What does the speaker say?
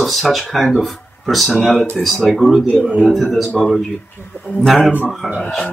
Of such kind of personalities like Gurudev, Anantadas Babaji, Narayan Maharaj.